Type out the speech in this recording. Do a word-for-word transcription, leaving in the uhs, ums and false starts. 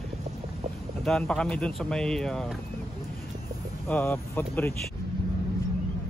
Dadaan pa kami dun sa may uh, uh, footbridge.